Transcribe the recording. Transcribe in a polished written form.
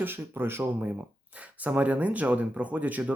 Пройшов мимо. Самарянин же один, проходячи.